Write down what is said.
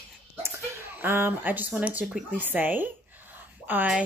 I just wanted to quickly say I